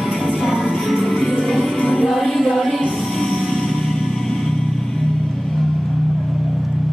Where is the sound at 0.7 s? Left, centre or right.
Centre.